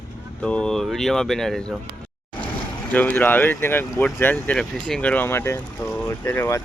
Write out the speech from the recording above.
તો વિડીયોમાં બન્યા રહેજો. જો મિત્રો, આવી રીતે કંઈક બોટ જાય છે અત્યારે ફિશિંગ કરવા માટે. તો અત્યારે વાત.